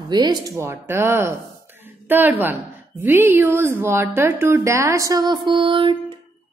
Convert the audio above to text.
Waste water. Third one, we use water to dash our food.